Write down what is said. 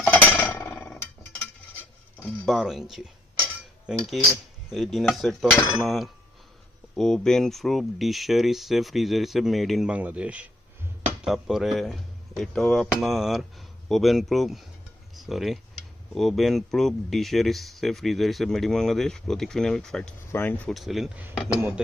12 ইঞ্চি। কি এই ডিনার সেটটা আপনার ওভেন প্রুফ, ডিশের হিসেবে, ফ্রিজের হিসেবে, মেড ইন বাংলাদেশ। তারপরে এটাও আপনার oven proof, sorry, oven proof, ডিশের হিসেবে, ফ্রিজের হিসেবে, made in Bangladesh, Pratik ceramic fine food selling মধ্যে।